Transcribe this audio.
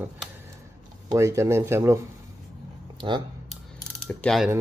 Quay cho anh em xem luôn. Đó, vịt chay nè.